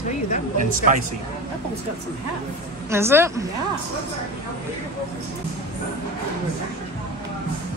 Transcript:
And spicy. That bowl's got some heft. Is it? Yeah.